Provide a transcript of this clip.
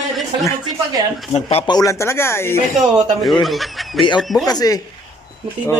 Magsipag yan. Nagpapaulan talaga eh. Ito, tama dito. Payout bukas eh. Matibay.